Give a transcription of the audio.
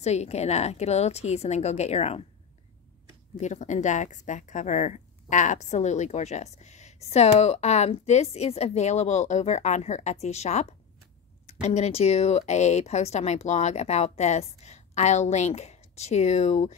So you can get a little tease and then go get your own. Beautiful index, back cover, absolutely gorgeous. So this is available over on her Etsy shop. I'm going to do a post on my blog about this. I'll link to